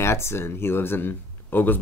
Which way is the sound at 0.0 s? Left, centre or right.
Left.